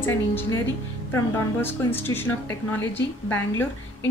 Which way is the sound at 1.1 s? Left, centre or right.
Centre.